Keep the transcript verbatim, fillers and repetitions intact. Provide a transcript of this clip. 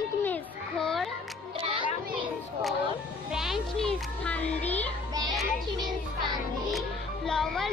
Means खोड. Trunk means खोड. Branch means फांदी. Branch means फांदी. Flower.